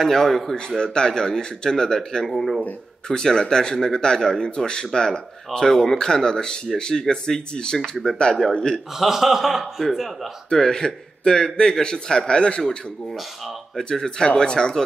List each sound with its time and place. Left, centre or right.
0.0 s a man's voice: centre
0.7 s speech: centre
3.1 s speech: centre
8.9 s a man's voice: centre
10.5 s speech: centre
13.7 s speech: centre